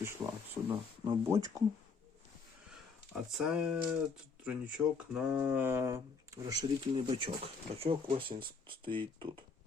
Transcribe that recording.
Пішла сюди на бочку. А це тройничок на розширительний бачок. Бачок ось він стоїть тут.